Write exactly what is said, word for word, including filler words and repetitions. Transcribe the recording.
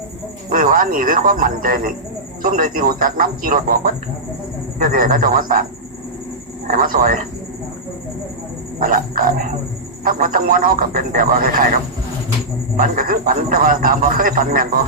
มือว่านี่หรือความมั่นใจนี่ซุ่มใดที่รู้จักน้ำขี่รถบอกว่า เดี๋ยวๆเขาจะมาสั่ง ให้มาซอย นั่นล่ะก็ ทั้งหมดทั้งมวลเขาก็เป็นแบบว่าคล้ายๆครับ ฝันก็คือฝันแต่ว่าถามว่าเคยฝันแม่นบ่